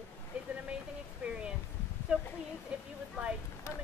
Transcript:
It's an amazing experience. So please, if you would like, come.